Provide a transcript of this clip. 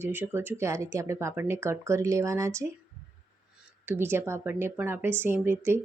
જોઈ શકો છો કે આ રીતે આપણે પાપડને કટ કરી લેવાના છે. તો બીજા પાપડને પણ આપણે સેમ રીતે.